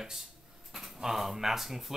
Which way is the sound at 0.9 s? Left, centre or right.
Centre.